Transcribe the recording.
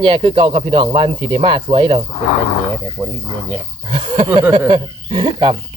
แย่คือเก่าครับพี่น้องวันสีเดมาสวยเรา เป็นแต่แง่แต่ฝนลิ้นแง่แง่ ครับ